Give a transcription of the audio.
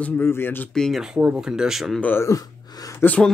Movie and just being in horrible condition, but this one